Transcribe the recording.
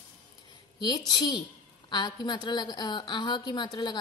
ये छी, आ की मात्रा लगा, आह की मात्रा लगा।